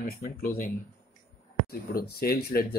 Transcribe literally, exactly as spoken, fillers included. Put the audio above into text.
Investment close అయింది. ఇప్పుడు sales ledger.